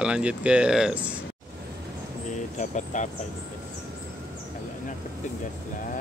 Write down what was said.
Lanjut guys. Ini dapat apa ini guys? Kayaknya keting guys lah.